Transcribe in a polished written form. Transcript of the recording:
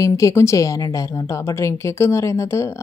Dream കേക്കും ചെയ്യാനുണ്ടായിരുന്നു കേട്ടോ. അപ്പോൾ ഡ്രീം കേക്ക് എന്ന് പറയുന്നത്